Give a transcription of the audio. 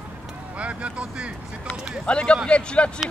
Ouais, bien tenté, c'est tenté. Allez, Gabriel, tu la tires.